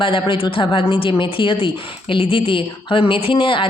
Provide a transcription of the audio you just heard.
બાદ આપણે ચોથા ભાગની જે મેથી હતી એ લીધી હતી. હવે મેથીને આ